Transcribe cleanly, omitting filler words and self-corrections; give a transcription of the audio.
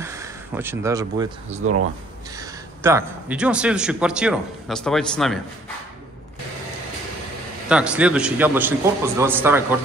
Очень даже будет здорово. Так, идем в следующую квартиру. Оставайтесь с нами. Так, следующий яблочный корпус, 22-я квартира.